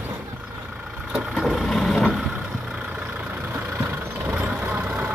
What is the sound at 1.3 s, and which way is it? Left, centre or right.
Vehicle, centre.